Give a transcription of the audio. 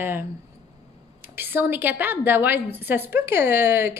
Puis si on est capable d'avoir... Ça se peut que